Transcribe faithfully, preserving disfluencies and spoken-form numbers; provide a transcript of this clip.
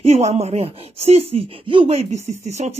He want marry am. Sisi, you wey be sixty something.